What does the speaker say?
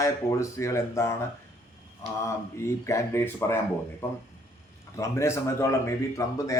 പോളിസികൾ എന്താണ് ഈ കാൻഡിഡേറ്റ്സ് പറയാൻ പോകുന്നത്. ഇപ്പം ട്രംപിനെ സംബന്ധിച്ചോളം മേ ബി ട്രംപ്.